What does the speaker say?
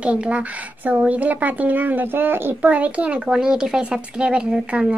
ஓகேங்களா? ஸோ இதில் பார்த்தீங்கன்னா வந்துட்டு இப்போ வரைக்கும் எனக்கு 185 சப்ஸ்கிரைபர் இருக்காங்க.